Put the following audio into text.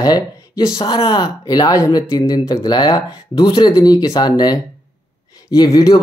है। ये सारा इलाज हमने 3 दिन तक दिलाया। दूसरे दिन ही किसान ने ये वीडियो।